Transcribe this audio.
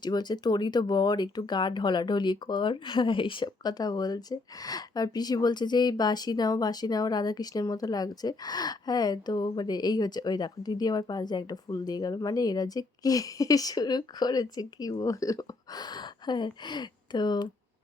বলছে তোরই তো বর, একটু গা ঢলাঢলি কর, এইসব কথা বলছে। আর পিসি বলছে যে এই বাসি নাও বাসি নাও, রাধাকৃষ্ণের মতো লাগছে। হ্যাঁ, তো মানে এই হচ্ছে, ওই দেখো দিদি আমার পাশে একটা ফুল দিয়ে গেল। মানে এরা যে কি শুরু করেছে কি বলবো। হ্যাঁ, তো।